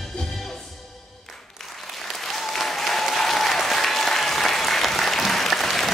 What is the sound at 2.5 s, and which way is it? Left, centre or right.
Applause, centre.